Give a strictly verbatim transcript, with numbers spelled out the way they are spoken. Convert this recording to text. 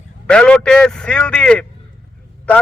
ব্যালটে seal দিয়ে।